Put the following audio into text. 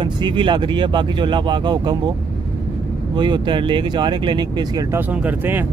Conceive ही लग रही है, बाकी जो अल्लाह पाक का हुक्म हो वही होता है। लेके जा रहे हैं क्लिनिक पे, इसकी अल्ट्रासाउंड करते हैं।